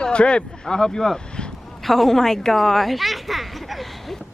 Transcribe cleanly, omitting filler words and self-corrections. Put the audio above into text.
Trip, I'll help you up. Oh my gosh.